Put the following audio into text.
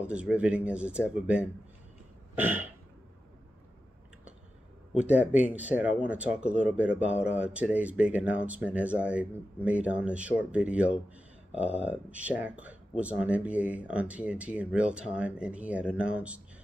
As riveting as it's ever been. With that being said, I want to talk a little bit about today's big announcement. As I made on the short video, Shaq was on NBA on TNT in real time, and he had announced